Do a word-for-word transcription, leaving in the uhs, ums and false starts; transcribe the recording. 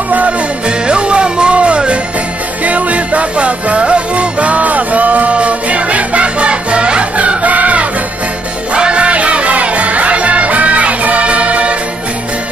Salvar o meu amor, que ele está quase afogado. Ele está quase afogado. Olá, olá, olá, olá.